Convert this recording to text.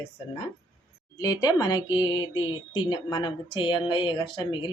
చేస్తున్నా. ఇడ్లీ అయితే మనకి ఇది మనం చేయంగా ఎగస్ట్రా మిగిలి.